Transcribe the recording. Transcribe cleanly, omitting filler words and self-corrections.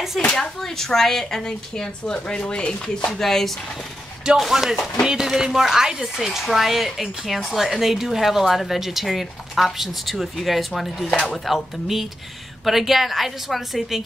I say definitely try it and then cancel it right away in case you guys don't want to need it anymore. I just say try it and cancel it. And they do have a lot of vegetarian options too if you guys want to do that without the meat. But again, I just want to say thank